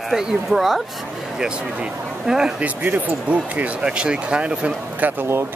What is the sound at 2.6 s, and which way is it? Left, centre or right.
Speech, right.